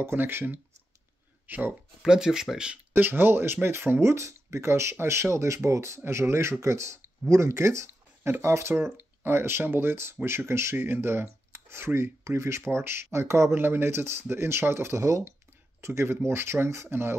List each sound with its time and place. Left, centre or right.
0.0 s speech: right
2.0 s speech: centre
2.9 s speech: right